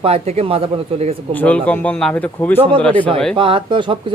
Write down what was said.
পায়ে থেকে মাজা পর্যন্ত চলে গেছে। ঝোল কম্বল নাভি তো খুবই সুন্দর আসছে ভাই। পা হাত পা সবকিছু।